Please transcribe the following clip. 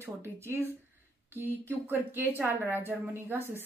छोटी चीज कि क्यूकर के चाल रहा है जर्मनी का सिस्टम।